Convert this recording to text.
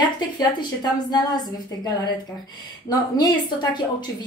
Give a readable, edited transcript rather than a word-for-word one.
Jak te kwiaty się tam znalazły w tych galaretkach? No nie jest to takie oczywiste.